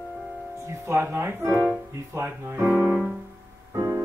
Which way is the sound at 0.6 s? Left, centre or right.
Right.